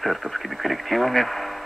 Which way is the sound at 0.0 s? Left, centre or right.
Centre.